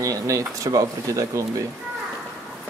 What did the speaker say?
Nej třeba oproti té Kolumbii.